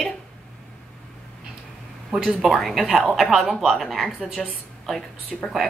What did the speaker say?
Which is boring as hell. I probably won't vlog in there because it's just like super quick.